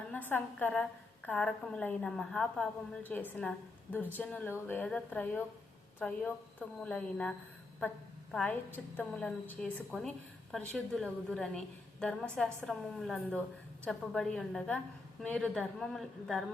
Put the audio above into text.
వర్ణసంకర కారకములైన మహాపాపములు చేసిన దుర్జనులు వేదత్రయోక్తములైన ప్రాయశ్చిత్తములను చేసుకొని పరిశుద్ధులగుదురని ధర్మశాస్త్రములందు చెప్పబడియుండగా, మీరు.